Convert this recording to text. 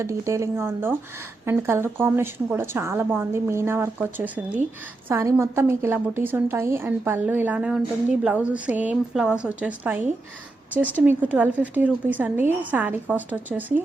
డీటెయిలింగ్గా ఉందో. And colour combination కూడా చాలా బాగుంది. మీనా వర్క్ వచ్చేసింది. శారీ మొత్తం మీకు ఇలా బుటీస్ ఉంటాయి. అండ్ పళ్ళు ఇలానే ఉంటుంది. Blouse same flowers వచ్చేస్తాయి. జస్ట్ మీకు 1250 రూపీస్ అండి శారీ కాస్ట్ వచ్చేసి.